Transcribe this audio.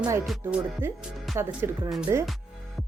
നന്നായിട്ട് ഇട്ട് കൊടുത്ത് ചതച്ചെടുക്കുന്നുണ്ട്.